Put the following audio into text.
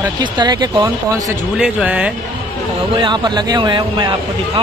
किस तरह के कौन कौन से झूले जो है वो यहाँ पर लगे हुए हैं वो मैं आपको दिखाऊं।